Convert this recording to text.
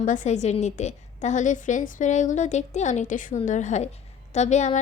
লম্বা সাইজের নিতে, তাহলে ফ্রেঞ্চ ফ্রাইগুলো দেখতে অনেকটা সুন্দর হয়। তবে আমার